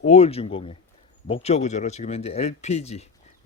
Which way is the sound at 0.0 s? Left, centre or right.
Left.